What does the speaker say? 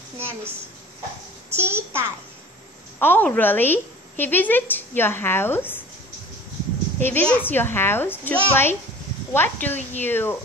Name is Chitai. Oh, really? He visits your house? He visits your house to play? What do you